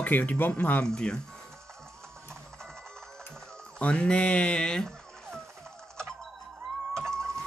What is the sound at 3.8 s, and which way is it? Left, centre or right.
Speech, centre.